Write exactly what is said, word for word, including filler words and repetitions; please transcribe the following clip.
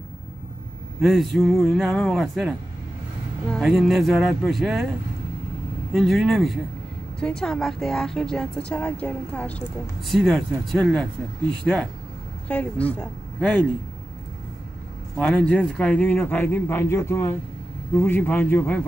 رئیس جمهور، این همه مقصرن. اگه نظارت باشه اینجوری نمی‌شه. تو این چند وقته اخیر جنسا چقدر گرونتر شده؟ سی درصد، چهل درصد بیشتر. خیلی بیشتر. خیلی. ما الان جنس خریدیم، اینو خریدیم پنجاه تومن، می‌فروشیم پنجاه و پنج.